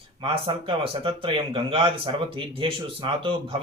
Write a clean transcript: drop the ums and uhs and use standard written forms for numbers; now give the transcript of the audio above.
మాసల్క శతత్రయం గంగాది సర్వతీర్థేషు స్నాతో భవ.